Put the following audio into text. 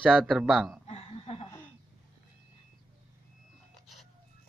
Bisa terbang.